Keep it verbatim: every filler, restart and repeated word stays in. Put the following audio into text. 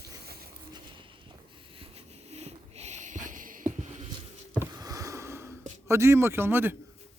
Hadi yiyin bakalım hadi.